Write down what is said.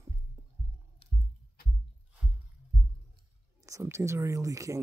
Something's already leaking.